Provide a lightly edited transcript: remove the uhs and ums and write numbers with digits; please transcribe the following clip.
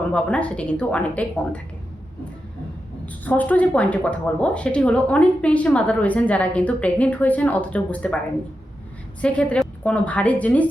সম্ভাবনা সেটি কিন্তু অনেকটাই কম থাকে। ষষ্ঠ যে পয়েন্টের কথা বলবো সেটি হলো, অনেক প্রেগনেন্সি মাদার রয়েছেন যারা কিন্তু প্রেগনেন্ট হয়েছেন অথচ বুঝতে পারেননি। সেক্ষেত্রে কোনো ভারী জিনিস।